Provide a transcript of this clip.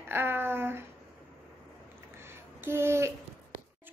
କି।